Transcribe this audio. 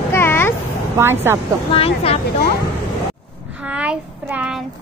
வாங்கி சாப்பிட்டோம். வாங்கி சாப்பிட்டோம். Hi friends.